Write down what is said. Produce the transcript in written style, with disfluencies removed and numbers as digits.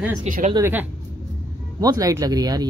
इसकी शक्ल तो देखें, बहुत लाइट लग रही है यार ये।